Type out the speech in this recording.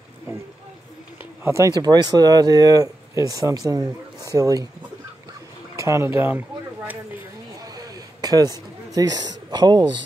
I think the bracelet idea is something silly, kind of dumb. Because these holes